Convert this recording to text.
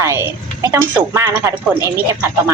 ไม่ต้องสุกมากนะคะทุกคน เอมี่จะผัดประมาณ